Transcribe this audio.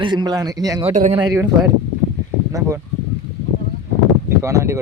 സിമ്പിളാണ്. ഇനി അങ്ങോട്ട് ഇറങ്ങുന്ന കാര്യമാണ് പാട്. എന്നാ ഫോൺ, ഈ ഫോൺ വണ്ടി.